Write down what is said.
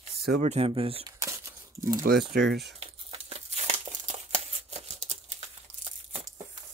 Silver Tempest, blisters.